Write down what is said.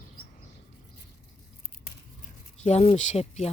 Yanmış hep yanmış.